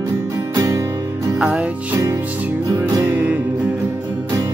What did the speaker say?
I choose to live.